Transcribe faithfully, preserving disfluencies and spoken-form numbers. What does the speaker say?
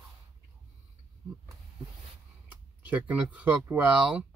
Chicken is cooked well.